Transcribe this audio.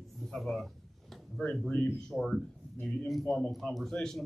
Just have a very brief, short, maybe informal conversation.